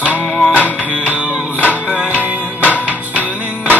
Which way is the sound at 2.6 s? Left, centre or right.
Left.